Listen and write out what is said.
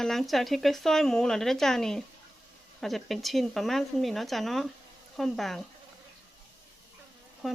หลังจากที่ก้อยซอยหมูแล้วเด้อจ้านี่ อาจจะเป็นชิ้นประมาณส่ำนี้เนาะจ้าเนาะความบาง